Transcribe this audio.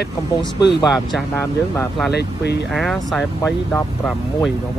កំពង់ស្ពឺបាទម្ចាស់ដើមយើងបាទផ្លាកលេខ 2A 4316បង។